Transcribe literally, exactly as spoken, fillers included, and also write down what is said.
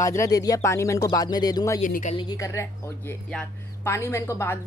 बाजरा दे दिया, पानी मैं इनको बाद में दे दूंगा, ये निकलने की कर रहा है। और ये यार पानी मैं इनको बाद।